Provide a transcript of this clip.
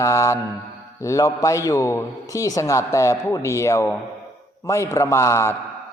านหลบไปอยู่ที่สงัดแต่ผู้เดียว ไม่ประมาท